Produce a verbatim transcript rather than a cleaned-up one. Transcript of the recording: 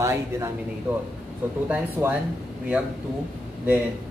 By denominator. So two times one, we have two. Then,